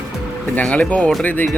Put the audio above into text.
ഞങ്ങളിപ്പോൾ ഓർഡർ ചെയ്തിരിക്കുന്നത്.